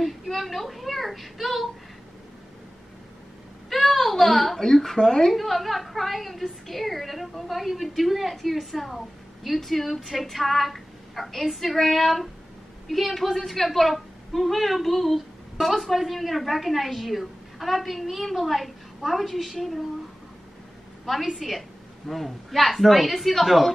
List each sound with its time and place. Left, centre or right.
0.4 s a woman's voice: centre
3.7 s a sound: centre
4.6 s a woman's voice: centre
5.3 s a woman's voice: centre
21.0 s a woman's voice: centre